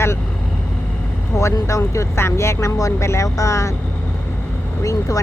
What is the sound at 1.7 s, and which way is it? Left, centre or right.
Speech, left.